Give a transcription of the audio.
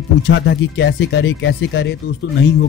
पूछा था कि कैसे करे कैसे करे, तो दोस्तों नहीं होगा।